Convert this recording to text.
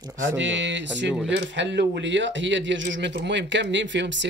هذه سينلور فحال الأولية، هي ديال 2 متر. المهم كاملين فيهم.